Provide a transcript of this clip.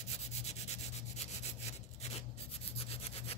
(no speech)